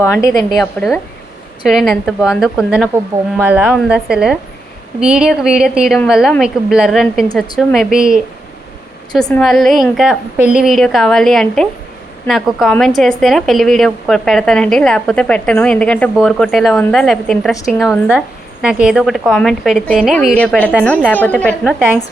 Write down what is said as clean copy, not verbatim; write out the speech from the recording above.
బాగుండేదండి అప్పుడు. చూడండి ఎంత బాగుందో, కుందనపు బొమ్మలా ఉంది అసలు. వీడియోకి వీడియో తీయడం వల్ల మీకు బ్లర్ అనిపించవచ్చు మేబీ. చూసిన వాళ్ళు ఇంకా పెళ్లి వీడియో కావాలి అంటే నాకు కామెంట్ చేస్తేనే పెళ్లి వీడియో పెడతానండి, లేకపోతే పెట్టను. ఎందుకంటే బోర్ కొట్టేలా ఉందా లేకపోతే ఇంట్రెస్టింగ్గా ఉందా నాకు ఏదో ఒకటి కామెంట్ పెడితేనే వీడియో పెడతాను, లేకపోతే పెట్టను. Thanks.